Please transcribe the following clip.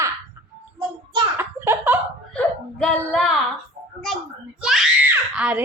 गल्ला. अरे.